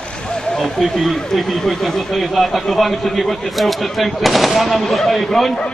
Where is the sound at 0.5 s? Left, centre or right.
Centre.